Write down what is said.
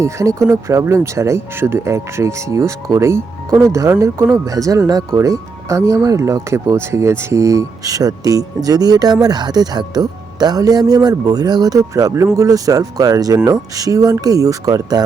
এখানে কোনো প্রবলেম ছাড়াই শুধু এক ট্রিক্স ইউজ করেই কোনো ধরনের কোনো ভেজাল না করে আমি আমার লক্ষ্যে পৌঁছে গেছি। সত্যি যদি এটা আমার হাতে থাকতো তাহলে আমি আমার বহিরাগত প্রবলেমগুলো সলভ করার জন্য শিওয়ানকে ইউজ করতাম।